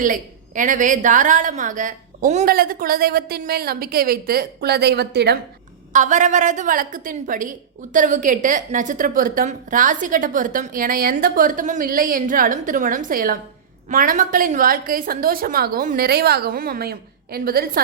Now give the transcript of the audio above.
இல்லை. எனவே தாராளமாக உங்களது குலதெய்வத்தின் மேல் நம்பிக்கை வைத்து குலதெய்வத்திடம் அவரவரது வழக்கத்தின்படி உத்தரவு கேட்டு நட்சத்திர பொருத்தம், ராசி கட்ட பொருத்தம் என எந்த பொருத்தமும் இல்லை என்றாலும் திருமணம் செய்யலாம். மணமக்களின் வாழ்க்கை சந்தோஷமாகவும் நிறைவாகவும் அமையும் என்பதில்.